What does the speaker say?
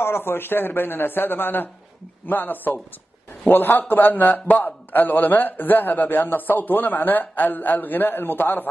يعرف ويشتهر بين الناس، هذا معنى الصوت. والحق بأن بعض العلماء ذهب بأن الصوت هنا معناه الغناء المتعارف.